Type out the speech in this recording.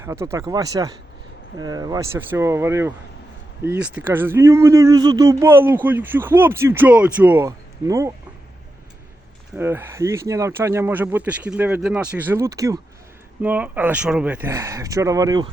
А то так Вася все варив їсти, каже: "Ну, мене вже задовбало, хоч що хлопці вчаться". Ну, їхнє навчання може бути шкідливе для наших желудків. Ну, але що робити? Вчора варив.